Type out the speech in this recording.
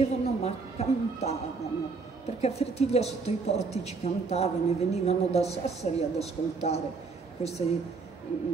Ma cantavano, perché a Fertilia sotto i portici cantavano e venivano da Sassari ad ascoltare queste.